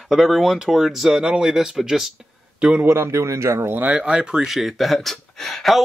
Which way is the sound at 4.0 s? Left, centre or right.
Centre.